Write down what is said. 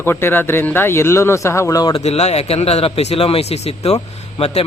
ಕೊಟ್ಟಿರೋದ್ರಿಂದ ಎಲ್ಲೂ ಸಹ ಹುಳ ಹೊಡೆದಿಲ್ಲ. ಯಾಕೆಂದ್ರೆ ಅದರ ಪೆಸಿಲೋಮೈಸಿಸ್ ಇತ್ತು ಮತ್ತು.